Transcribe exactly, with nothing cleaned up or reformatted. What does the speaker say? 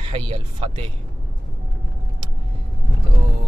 High আল Fatih. তো।